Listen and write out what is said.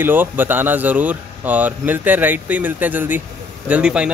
लो बताना ज़रूर, और मिलते हैं राइड पे ही, मिलते हैं जल्दी जल्दी फाइनल।